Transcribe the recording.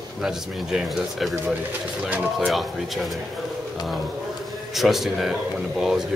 Not just me and James, that's everybody. Just learning to play off of each other. Trusting that when the ball is given.